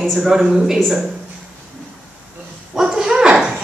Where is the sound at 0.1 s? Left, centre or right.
Centre.